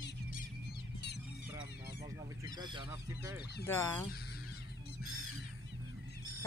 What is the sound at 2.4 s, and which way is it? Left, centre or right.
Speech, centre.